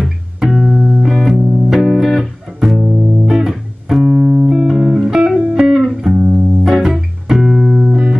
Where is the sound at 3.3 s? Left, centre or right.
Centre.